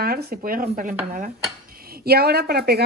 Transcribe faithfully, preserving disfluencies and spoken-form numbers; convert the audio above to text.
Se puede romper la empanada. Y ahora para pegar